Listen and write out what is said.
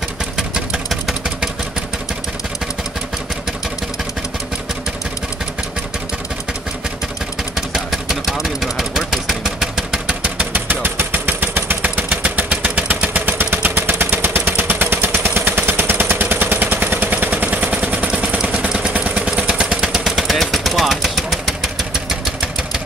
I don't even know how to work this anymore. Let's go. There's the clutch.